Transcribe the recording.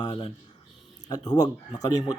At huwag makalimot.